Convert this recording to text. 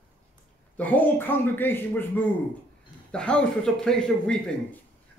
The whole congregation was moved. The house was a place of weeping.